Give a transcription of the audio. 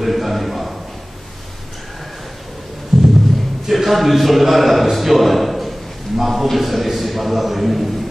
30 anni fa, cercando di sollevare la questione, ma come se avessi parlato ai muri.